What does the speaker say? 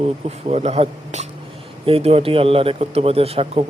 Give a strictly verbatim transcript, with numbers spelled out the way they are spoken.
কুফুয়ান আহাদ। এই দোয়াটি আল্লাহর একত্ববাদের সাক্ষ্য।